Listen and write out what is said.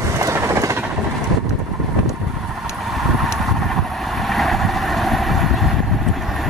(no speech)